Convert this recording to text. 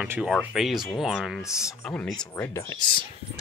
To our phase ones, I'm going to need some red dice.